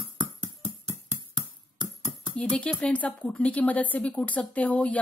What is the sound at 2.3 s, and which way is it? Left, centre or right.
Speech, left.